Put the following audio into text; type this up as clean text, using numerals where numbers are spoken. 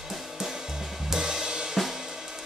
(no speech)